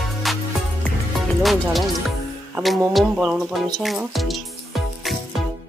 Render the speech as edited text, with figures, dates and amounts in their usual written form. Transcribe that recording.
ढिलो हुन्छ होला नि। अब मोमो पनि बनाउनु पर्ने छ हो।